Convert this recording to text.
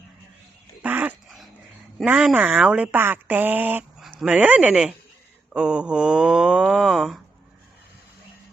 ปาก หน้าหนาวเลยปากแตก มาเนี่ย โอ้โห